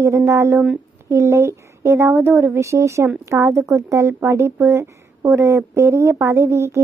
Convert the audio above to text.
இருந்தாலும் இல்லை ஏதாவது ஒரு விசேஷம், காது குத்தல், படிப்பு, ஒரு பெரிய பதவிக்கு.